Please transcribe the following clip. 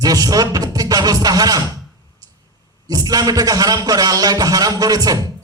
যে সুদ ভিত্তিক ব্যবস্থা হারাম, ইসলাম এটাকে হারাম করে, আল্লাহ এটা হারাম করেছেন।